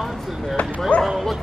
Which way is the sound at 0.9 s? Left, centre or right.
Left.